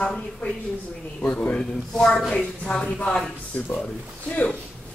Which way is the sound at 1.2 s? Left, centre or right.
Left.